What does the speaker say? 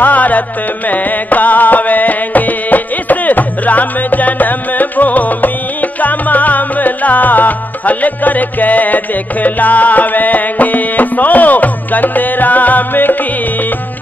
भारत में गावेंगे। इस राम जन्म भूमि का मामला हल करके दिखलावेंगे। सो गंध राम की।